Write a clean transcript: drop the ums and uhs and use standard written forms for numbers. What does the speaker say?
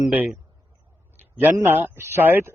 यांना शाळेत.